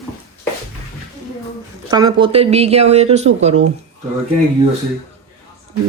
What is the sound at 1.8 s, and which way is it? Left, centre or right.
Speech, centre.